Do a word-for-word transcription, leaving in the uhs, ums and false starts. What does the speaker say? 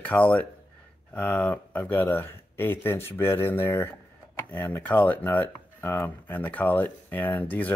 Collet, uh, I've got a eighth inch bit in there and the collet nut um, and the collet, and these are